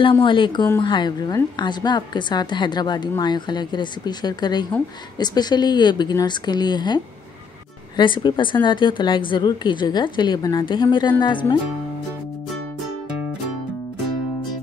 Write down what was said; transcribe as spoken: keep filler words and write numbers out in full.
अस्सलामुअलैकुम, hi everyone. आज मैं आपके साथ हैदराबादी माया खला की रेसिपी शेयर कर रही हूँ। स्पेशली ये बिगिनर्स के लिए है। रेसिपी पसंद आती हो तो लाइक ज़रूर कीजिएगा। चलिए बनाते हैं मेरे अंदाज में।